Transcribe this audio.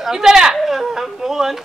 I teliya.